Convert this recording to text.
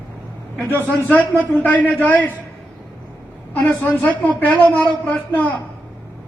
કે જો સંસદમાં ચૂંટાઈને જઈશ અને સંસદમાં પહેલો મારો પ્રશ્ન.